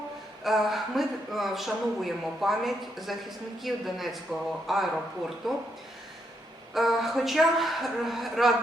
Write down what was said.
Ми вшановуємо пам'ять захисників Донецького аеропорту. Хоча